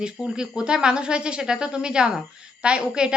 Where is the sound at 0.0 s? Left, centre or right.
Centre.